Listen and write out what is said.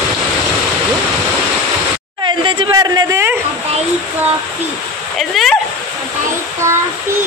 എന്താ പറഞ്ഞത്? എന്ത്?